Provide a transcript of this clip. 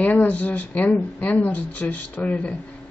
Energy, что ли.